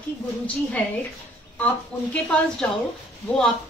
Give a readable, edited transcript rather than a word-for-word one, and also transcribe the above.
कि गुरुजी हैं एक, आप उनके पास जाओ, वो आप।